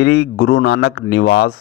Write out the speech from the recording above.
Shri Guru Nanak Niwas.